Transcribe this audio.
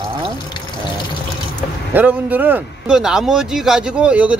여러분들은 그 나머지 가지고 여기다.